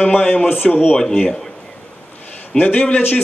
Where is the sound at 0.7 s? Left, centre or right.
Centre.